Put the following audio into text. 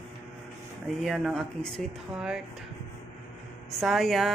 Ayan ang aking sweetheart. Sayang.